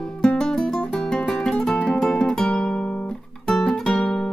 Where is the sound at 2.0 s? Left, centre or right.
Centre.